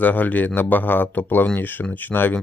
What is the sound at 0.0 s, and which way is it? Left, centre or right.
Speech, left.